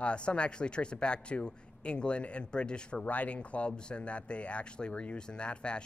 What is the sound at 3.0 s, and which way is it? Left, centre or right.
A man's voice, left.